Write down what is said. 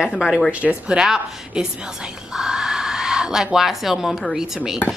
Bath & Body Works just put out. It smells like love, like YSL Mon Paris to me.